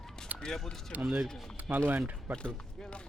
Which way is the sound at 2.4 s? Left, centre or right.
Left.